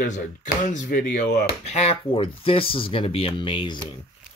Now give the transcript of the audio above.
There's a guns video up. Pack War. This is going to be amazing.